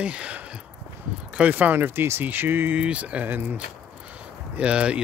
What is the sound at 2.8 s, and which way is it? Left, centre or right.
Speech, centre.